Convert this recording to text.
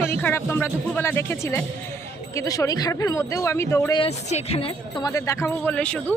শরীর খারাপ তোমরা দুপুরবেলা দেখেছিলে, কিন্তু শরীর খারাপের মধ্যেও আমি দৌড়ে এসেছি এখানে তোমাদের দেখাবো বলে শুধু।